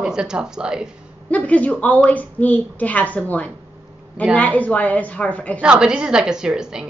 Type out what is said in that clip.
It's a tough life. No, because you always need to have someone. And that is why it's hard for extroverts. No, but this is like a serious thing.